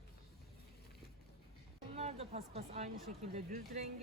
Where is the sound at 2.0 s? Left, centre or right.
Right.